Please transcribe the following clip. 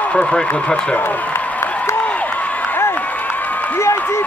For a Franklin touchdown.